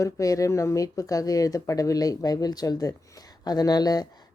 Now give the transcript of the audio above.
பெயரும் நம் மீட்புக்காக எழுதப்படவில்லை, பைபிள் சொல்லுது. அதனால்.